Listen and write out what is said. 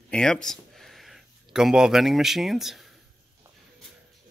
Amps, gumball vending machines.